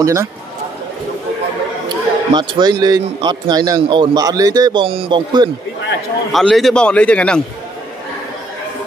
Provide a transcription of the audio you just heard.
ទេណាមកឆ្វេងលេងអត់ថ្ងៃហ្នឹងអូនបាទអត់លេងទេបងបងពឿនអត់លេងទេបងអត់លេងទេថ្ងៃហ្នឹង។